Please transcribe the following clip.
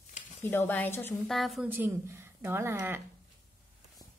Thì đầu bài cho chúng ta phương trình đó là.